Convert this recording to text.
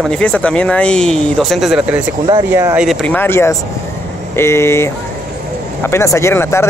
Manifiesta también hay docentes de la telesecundaria, hay de primarias. Apenas ayer en la tarde.